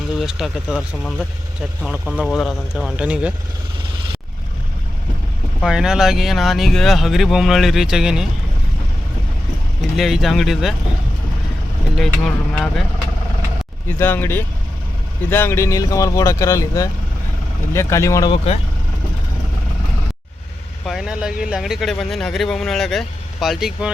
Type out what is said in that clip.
Waste ಆಕೈತೆ. ಅದ್ರ ಸಂಬಂಧ ಚೆಕ್ ಮಾಡ್ಕೊಂಡು ಹೋದ್ರ ಅದಂತೆ ಹೊಂಟನಿಗೆ. ಫೈನಲ್ ಆಗಿ ನಾನೀಗ ಹಗರಿ ಬೊಮ್ಮನಹಳ್ಳಿ ರೀಚ್ ಆಗೀನಿ. ಇಲ್ಲೇ ಐತೆ ಅಂಗಡಿ ಇದೆ. ಇಲ್ಲೇ ಐತೆ ನೋಡ್ರಿ ಮ್ಯಾಗ. ಇದ ಅಂಗಡಿ, ಇದ ಅಂಗಡಿ. ನೀಲ್ಕಮಲ್ ಬೋರ್ಡ್ ಹಾಕ್ಯಾರಲ್ಲ ಇದು. ಇಲ್ಲೇ ಖಾಲಿ ಮಾಡ್ಬೇಕು. ಫೈನಲ್ ಆಗಿ ಇಲ್ಲಿ ಅಂಗಡಿ ಕಡೆ ಬಂದೇನಿ ಹಗರಿ ಬೊಮ್ಮನಹಳ್ಳಿಯಾಗ. ಪಾಲ್ಟಿಗೆ ಫೋನ್.